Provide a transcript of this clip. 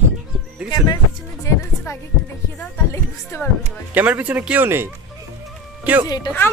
ক্যামেরার পিছনে যে রয়েছে তাকে একটু দেখিয়ে দাও, তাহলেই বুঝতে পারবে সবাই। ক্যামেরার পিছনে কেউ নেই, কেউ।